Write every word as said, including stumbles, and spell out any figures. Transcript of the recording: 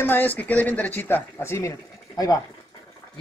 Es que quede bien derechita, así miren, ahí va.